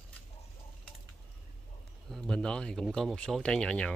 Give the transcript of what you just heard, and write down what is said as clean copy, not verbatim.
Bên đó thì cũng có một số trái nhỏ nhỏ.